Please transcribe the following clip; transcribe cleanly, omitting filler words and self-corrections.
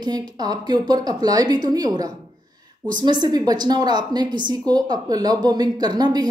देखें आपके ऊपर अप्लाई भी तो नहीं हो रहा, उसमें से भी बचना और आपने किसी को लव बॉम्बिंग करना भी।